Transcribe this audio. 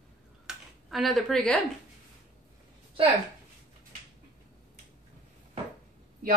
I know they're pretty good. So,